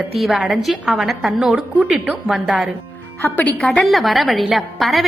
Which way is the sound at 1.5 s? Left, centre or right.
Centre.